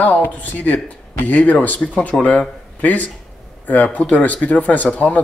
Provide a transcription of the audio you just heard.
Now to see the behavior of a speed controller, please put the speed reference at 100.